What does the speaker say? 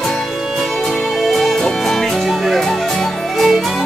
Op de mietjes there.